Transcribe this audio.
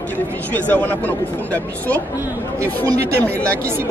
Télévision eza wana mpona kofunda biso, efundi te, me elakisi.